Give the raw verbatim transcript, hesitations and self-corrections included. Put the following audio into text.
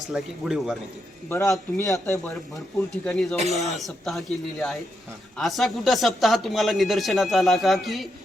असला की गुढी उभारण्यात येते. बरं, तुम्ही आता भर भरपूर ठिकाणी जाऊन अ, सप्ताह केलेले आहेत. असा कुठं सप्ताह तुम्हाला निदर्शनात आला का की?